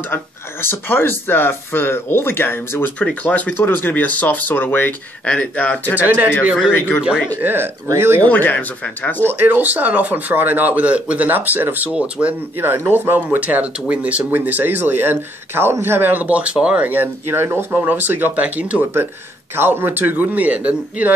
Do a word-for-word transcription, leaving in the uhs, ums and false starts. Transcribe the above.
I, I suppose uh, for all the games, it was pretty close. We thought it was going to be a soft sort of week, and it, uh, turned, out, to, be, it turned out to be a really good, very good game. week. Yeah, really good all, all the games were fantastic. Well, it all started off on Friday night with a with an upset of sorts when, you know, North Melbourne were touted to win this and win this easily, and Carlton came out of the blocks firing, and, you know, North Melbourne obviously got back into it, but Carlton were too good in the end, and, you know,